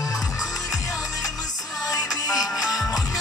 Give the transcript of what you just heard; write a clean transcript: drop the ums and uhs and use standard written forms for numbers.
Kokulu rüyalarımın sahibi.